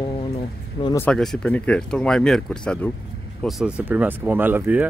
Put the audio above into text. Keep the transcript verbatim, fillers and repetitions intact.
Nu, nu, nu s-a găsit pe nicăieri. Tocmai miercuri se aduc. O să se primească momeala vie.